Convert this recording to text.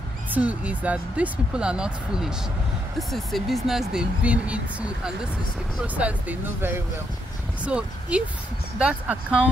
Two is that these people are not foolish. This is a business they've been into, and this is a process they know very well. So if that account